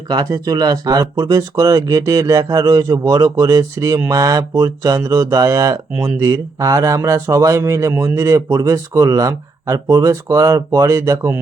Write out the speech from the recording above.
কাছে চলে আসলাম। আর প্রবেশ করার গেটে লেখা রয়েছে বড় করে শ্রী মায়াপুর চন্দ্রোদয়া মন্দির। আর আমরা সবাই মিলে মন্দিরে প্রবেশ করলাম। আর প্রবেশ করার পরেই দেখো।